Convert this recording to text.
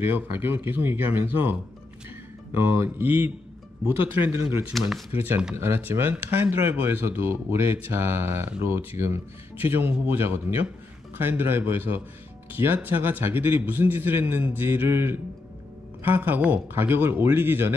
그래요. 가격을 계속 얘기하면서 이 모터 트렌드는 그렇지 않았지만 카앤드라이버에서도 올해 차로 지금 최종 후보자거든요. 카앤드라이버에서 기아차가 자기들이 무슨 짓을 했는지를 파악하고 가격을 올리기 전에.